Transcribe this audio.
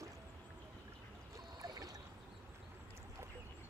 (no speech)